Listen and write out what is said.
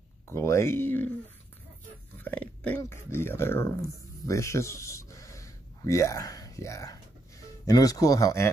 Glaive, I think, the other vicious. Yeah. And it was cool how Ant